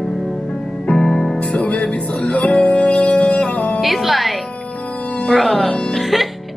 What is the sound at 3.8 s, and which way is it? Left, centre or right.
Music, centre.